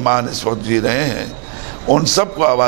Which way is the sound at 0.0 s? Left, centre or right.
Centre.